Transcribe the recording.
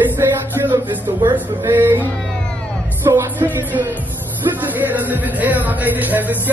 They say I kill him, it's the worst for me. So I took it to flipped the head, I live in hell, I made it heaven's.